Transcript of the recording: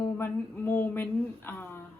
มัน moment